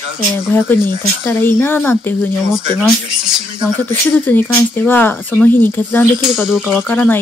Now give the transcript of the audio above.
500人に達したらいいなぁなんていうふうに思ってます。まあちょっと手術に関しては、その日に決断できるかどうかわからない。